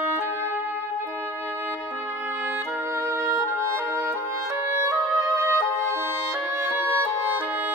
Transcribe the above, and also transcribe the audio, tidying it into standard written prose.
(no speech)